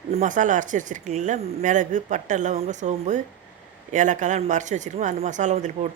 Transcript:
இந்த மசாலா அரைச்சி வச்சுருக்கீங்கள, மிளகு, பட்டை, லவங்கம், சோம்பு, ஏலக்காய்லாம் நம்ம அரைச்சி வச்சுருக்கோம். அந்த மசாலா இதில் போட்டு.